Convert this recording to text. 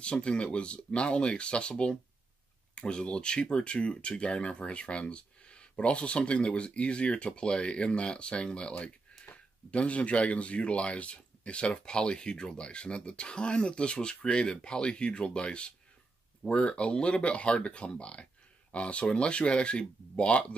Something that was not only accessible, was a little cheaper to garner for his friends, but also something that was easier to play in that saying that, like, Dungeons & Dragons utilized a set of polyhedral dice. And at the time that this was created, polyhedral dice were a little bit hard to come by. So unless you had actually bought